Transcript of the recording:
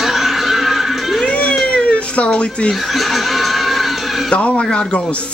Snarly teeth. Oh my god, ghosts.